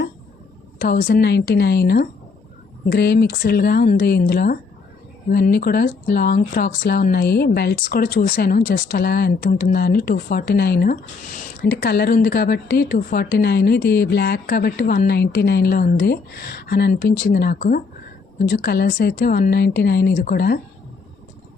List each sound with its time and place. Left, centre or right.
0.8 s speech: left